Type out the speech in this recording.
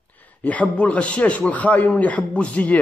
يحبوا الغشاش والخاين ويحبوا الزياف.